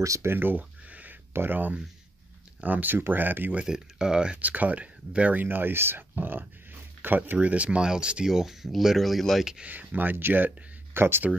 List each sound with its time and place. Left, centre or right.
0.0 s speech: right
0.3 s a sound: right
1.3 s speech: right
3.6 s speech: centre
4.4 s speech: right
5.4 s speech: right
6.1 s a sound: right
7.3 s speech: right
8.3 s speech: centre
9.7 s speech: right